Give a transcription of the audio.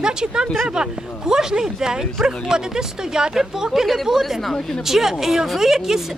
Значить, нам треба кожний день приходити, стояти, поки не буде. Чи ви якісь